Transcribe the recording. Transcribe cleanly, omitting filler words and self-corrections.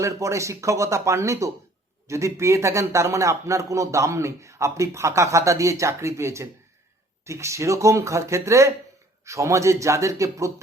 পরে শিক্ষকতা পাননি তো? যদি পেয়ে থাকেন তার মানে আপনার কোনো দাম নেই, আপনি ফাঁকা খাতা দিয়ে চাকরি পেয়েছেন। ঠিক সেরকম ক্ষেত্রে সমাজে যাদেরকে প্রত্যেক